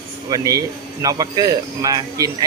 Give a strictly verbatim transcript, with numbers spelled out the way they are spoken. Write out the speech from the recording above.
วันนี้น้องปักเกอร์มากินไอ